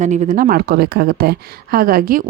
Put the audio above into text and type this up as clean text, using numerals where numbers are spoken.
ನೀವು ಇದನ್ನು ಮಾಡ್ಕೋಬೇಕಾಗುತ್ತೆ. ಹಾಗಾಗಿ.